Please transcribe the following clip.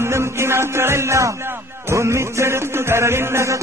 കിനാക്കളെല്ലാം ഒന്നിച്ചെടുത്തു കരളിനകത്ത്.